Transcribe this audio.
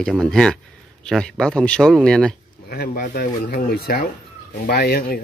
Cho mình ha. Rồi báo thông số luôn nha anh ơi. Mã 23T Hoành thân 16, thằng bay.